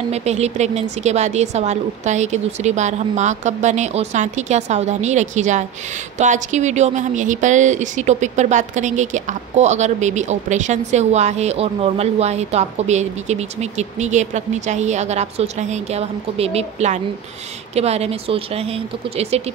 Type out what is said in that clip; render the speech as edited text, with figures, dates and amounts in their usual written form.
में पहली प्रेगनेंसी के बाद ये सवाल उठता है कि दूसरी बार हम माँ कब बने और साथ ही क्या सावधानी रखी जाए। तो आज की वीडियो में हम यहीं पर इसी टॉपिक पर बात करेंगे कि आपको अगर बेबी ऑपरेशन से हुआ है और नॉर्मल हुआ है तो आपको बेबी के बीच में कितनी गैप रखनी चाहिए। अगर आप सोच रहे हैं कि अब हमको बेबी प्लान के बारे में सोच रहे हैं तो कुछ ऐसे टिप्स।